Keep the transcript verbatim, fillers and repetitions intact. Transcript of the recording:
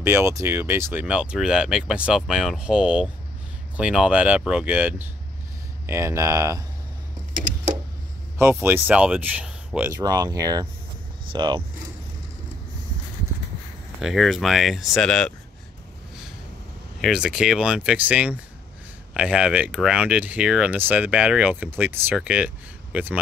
Be able to basically melt through that, make myself my own hole, clean all that up real good, and uh, hopefully salvage what is wrong here. So, so here's my setup. Here's the cable I'm fixing. I have it grounded here on this side of the battery. I'll complete the circuit with my